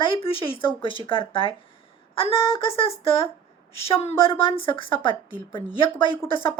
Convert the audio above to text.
लाईफविषयी चौकशी करताय. आणि कसं असतं, 100 माणसं सपाटतील पण एक बाई कुठं सपा.